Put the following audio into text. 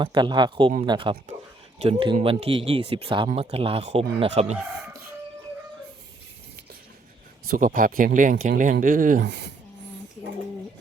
มกราคมนะครับ จนถึงวันที่ 23 มกราคมนะครับนี่ สุขภาพแข็งแรงแข็งแรงเด้อ สาธุ